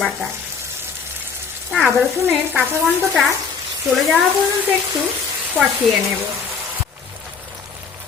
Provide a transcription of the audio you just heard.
বাটা। তা আদা রসুনের কাঁচা গন্ধটা চলে যাওয়া পর্যন্ত একটু কষিয়ে নেব।